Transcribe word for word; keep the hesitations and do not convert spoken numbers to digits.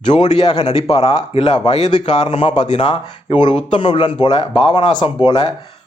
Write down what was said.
ஜோடியாக நடிப்பாரா, இல்லை வயது காரணமாக பார்த்தீங்கன்னா ஒரு உத்தம வில்லன் போல, பாபநாசம் போல.